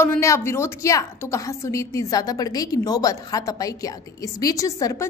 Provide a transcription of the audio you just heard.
उन्होंने अब विरोध किया तो कहा सुनी इतनी ज्यादा बढ़ गई कि नौबत हाथापाई की आ गई। इस बीच सरपंच।